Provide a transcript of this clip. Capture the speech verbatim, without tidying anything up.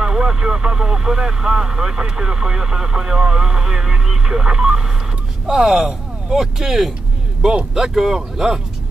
Ma voix, tu vas pas me reconnaître, hein. Moi aussi, c'est le coyote de Caudéran, le vrai, l'unique. Ah, ok. Bon, d'accord, là.